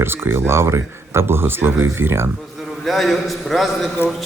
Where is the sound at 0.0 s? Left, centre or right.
Right.